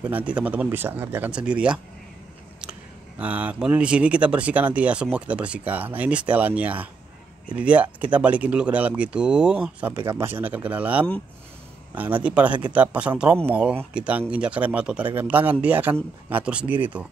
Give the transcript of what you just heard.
Nanti teman-teman bisa ngerjakan sendiri ya. Nah, kemudian di sini kita bersihkan nanti ya, semua kita bersihkan. Nah, ini setelannya. Jadi dia kita balikin dulu ke dalam gitu sampai kampasnya akan ke dalam. Nah, nanti pada saat kita pasang tromol, kita injak rem atau tarik rem tangan, dia akan ngatur sendiri tuh.